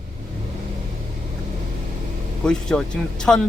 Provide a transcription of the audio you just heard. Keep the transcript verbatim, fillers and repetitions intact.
보십시오. 지금 천.